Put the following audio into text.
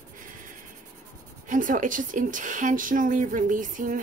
And so it's just intentionally releasing.